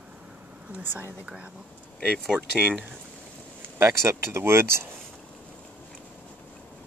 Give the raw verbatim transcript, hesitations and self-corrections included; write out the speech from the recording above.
On the side of the gravel. A fourteen backs up to the woods.